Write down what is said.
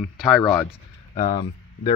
Tie rods. They're